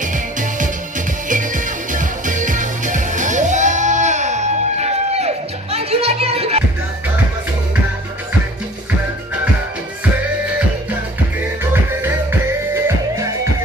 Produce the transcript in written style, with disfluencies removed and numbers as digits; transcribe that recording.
Maju lagi.